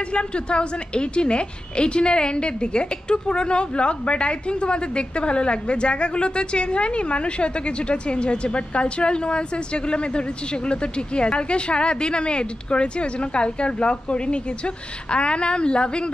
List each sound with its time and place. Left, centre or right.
0.1 s a woman's voice: left